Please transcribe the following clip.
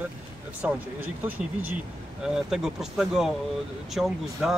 w sądzie. Jeżeli ktoś nie widzi tego prostego ciągu zdarzeń,